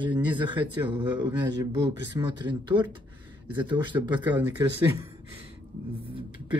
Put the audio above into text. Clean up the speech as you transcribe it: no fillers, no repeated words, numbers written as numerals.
Не захотел, у меня же был присмотрен торт, из-за того, что бокал некрасивый.